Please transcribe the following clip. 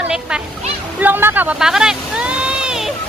เล็กไป ลงมากับป๊าป๊าก็ได้เอ้ย